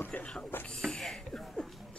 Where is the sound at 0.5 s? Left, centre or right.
Left.